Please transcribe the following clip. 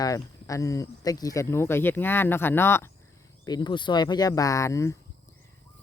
อันตะกี้กับหนูก็เฮ็ดงานเนาะค่ะเนาะ เป็นผู้ซอยพยาบาล